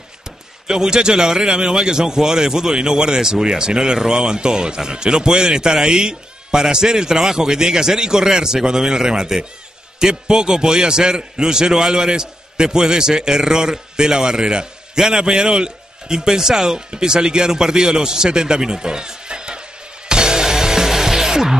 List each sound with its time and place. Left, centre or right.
0.7 s a man's voice: centre
20.1 s music: centre